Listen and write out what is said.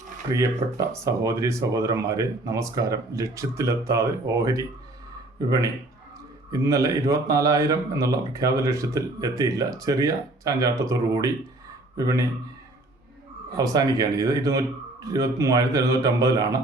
പ്രിയപ്പെട്ട സഹോദരി സഹോദരന്മാരെ, നമസ്കാരം. ലക്ഷ്യത്തിലെത്താതെ ഓഹരി വിപണി ഇന്നലെ 24,000 എന്നുള്ള പ്രഖ്യാപിത ലക്ഷ്യത്തിൽ എത്തിയില്ല. ചെറിയ ചാഞ്ചാട്ടത്തോടുകൂടി വിപണി അവസാനിക്കുകയാണ് ചെയ്തത്. 23,750-ലാണ്.